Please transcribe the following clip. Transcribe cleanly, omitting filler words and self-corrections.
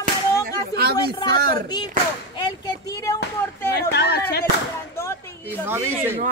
Camarón hace un buen rato dijo, el que tire un mortero de los grandotes y no avise.